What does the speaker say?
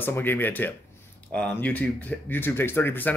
Someone gave me a tip. YouTube takes 30%